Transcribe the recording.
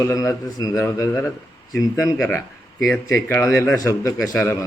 आंदोलनाच्या संदर्भात जरा चिंतन करा की या चेकाळलेला शब्द कशाला म्हणतात.